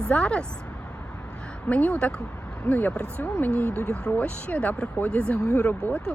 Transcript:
Зараз мені отак, ну, я працюю, мені йдуть гроші, да, приходять за мою роботу.